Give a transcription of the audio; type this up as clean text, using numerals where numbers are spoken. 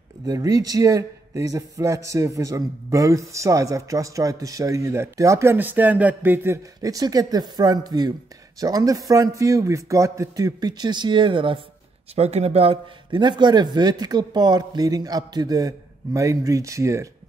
The ridge here, there's a flat surface on both sides. I've just tried to show you that. To help you understand that better, let's look at the front view. So on the front view, we've got the two pitches here that I've spoken about. Then I've got a vertical part leading up to the main ridge here.